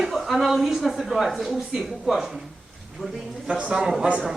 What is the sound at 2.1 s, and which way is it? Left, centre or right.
Speech, centre.